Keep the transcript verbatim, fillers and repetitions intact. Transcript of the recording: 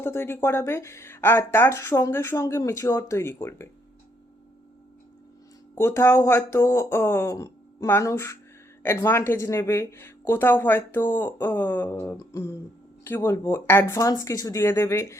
তৈরি করাবে আর তার সঙ্গে সঙ্গে মেচিওর তৈরি করবে। কোথাও হয়তো মানুষ অ্যাডভান্টেজ নেবে, কোথাও হয়তো কি বলবো, অ্যাডভান্স কিছু দিয়ে দেবে।